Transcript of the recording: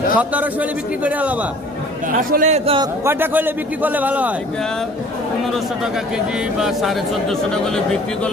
1700 হলে বিক্রি করে হালাবা। আসলে কয়টা করলে বিক্রি করলে ভালো হয়? এটা 1500 টাকা কেজি বা 1450 টাকা হলে বিক্রি করলে।